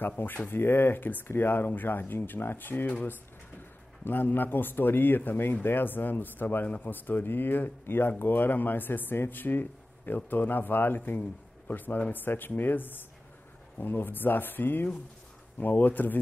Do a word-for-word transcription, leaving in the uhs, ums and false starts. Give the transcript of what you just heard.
Capão Xavier, que eles criaram um jardim de nativas. Na, na consultoria também, dez anos trabalhando na consultoria, e agora, mais recente, eu estou na Vale, tem aproximadamente sete meses, um novo desafio, uma outra visão.